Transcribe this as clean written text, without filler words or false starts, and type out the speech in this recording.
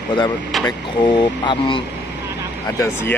ก็จะแมคโครปั๊ม อาจจะเสีย